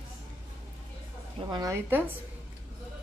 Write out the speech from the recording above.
Rebanaditas.